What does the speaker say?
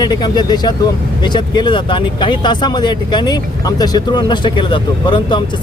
या ठिकाणी आमच्या देशात केलं जातं आणि काही तासामध्ये या ठिकाणी आमचा शत्रू नष्ट केला जातो. परंतु आमचं